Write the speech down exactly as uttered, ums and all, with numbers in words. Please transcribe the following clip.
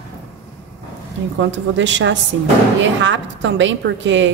Por enquanto eu vou deixar assim, ó. E é rápido também, porque